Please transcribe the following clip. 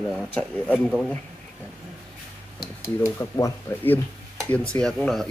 Là chạy âm các bác nhé. Xi lông carbon và yên xe cũng là.